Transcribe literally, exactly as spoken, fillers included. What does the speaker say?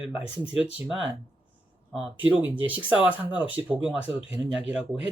말씀드렸지만 어, 비록 이제 식사와 상관없이 복용하셔도 되는 약이라고 해도.